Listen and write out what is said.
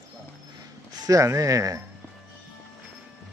そやね。